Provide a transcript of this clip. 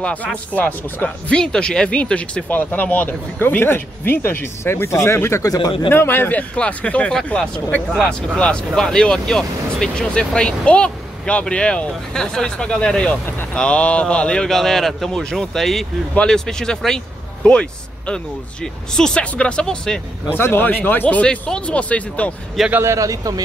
Somos clássicos. Vintage, é vintage que você fala, tá na moda. Vintage, vintage. É muita coisa pra mim. Não, mas é clássico, então vamos falar clássico. É clássico, clássico. Valeu aqui, ó. Espetinhos Efraim, o Gabriel. Um sorriso pra galera aí, ó. Ó, valeu, galera. Tamo junto aí. Valeu, Espetinhos Efraim. 2 anos de sucesso, graças a você. Graças a nós, vocês, todos vocês, então. E a galera ali também.